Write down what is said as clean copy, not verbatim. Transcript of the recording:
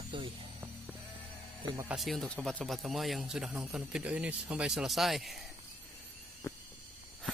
Terima kasih untuk sobat-sobat semua yang sudah nonton video ini sampai selesai.